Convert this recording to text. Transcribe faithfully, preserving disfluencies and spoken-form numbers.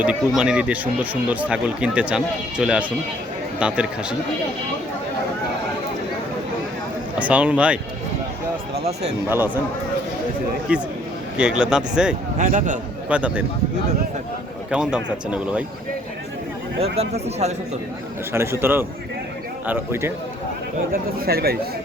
যদি কুরবানির ঈদে সুন্দর সুন্দর ছাগল কিনতে চান, চলে আসুন দাঁতের খাসি। আসসালামু আলাইকুম ভাই। ভালো আছেন? ভালো আছেন? কি কি এগুলো দাঁতিছে? হ্যাঁ, দাঁত। কয় দাঁতের? কেমন দাম চাচ্ছেন এগুলো ভাই? এর দাম চাচ্ছে সাড়ে সতেরো। সাড়ে সতেরো। আর ওইটা? এর দাম চাচ্ছে সাড়ে বাইশ।